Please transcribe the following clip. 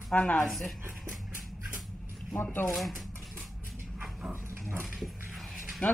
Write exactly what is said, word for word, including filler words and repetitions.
Panasi. Motoe. Non.